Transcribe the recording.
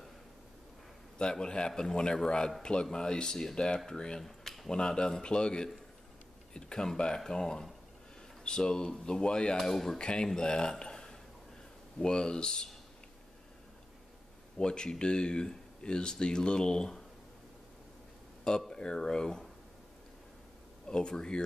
That would happen whenever I'd plug my AC adapter in. When I'd unplug it, it'd come back on. So the way I overcame that was, what you do is the little up arrow over here.